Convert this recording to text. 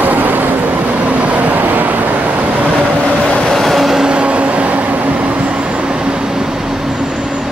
(no speech)